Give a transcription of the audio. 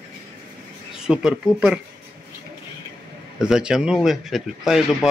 Супер-пупер. Затягнули, ще тут клею добавили.